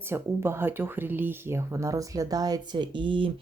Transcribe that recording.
У багатьох релігіях, вона розглядається і